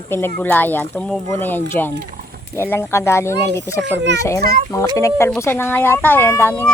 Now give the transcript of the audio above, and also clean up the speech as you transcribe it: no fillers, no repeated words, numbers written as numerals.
Pinaggulayan, tumubo na yan dyan. Yan lang ang kagalingan dito sa probinsya. Yan, oh. Mga pinagtalbusan na nga yata eh. Ang dami na.